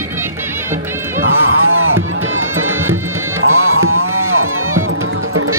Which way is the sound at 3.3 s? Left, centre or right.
Right.